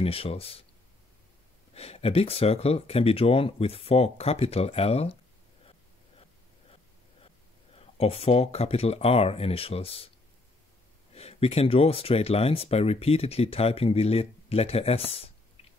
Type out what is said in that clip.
Initials. A big circle can be drawn with 4 capital L or 4 capital R initials. We can draw straight lines by repeatedly typing the letter S.